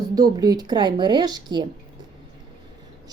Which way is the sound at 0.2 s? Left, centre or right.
Centre.